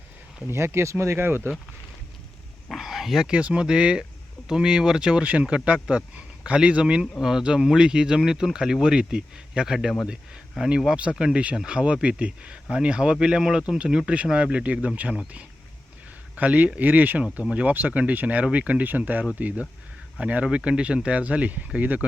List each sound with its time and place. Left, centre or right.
0.5 s speech: right
2.7 s a sound: centre
3.3 s speech: centre
16.3 s speech: centre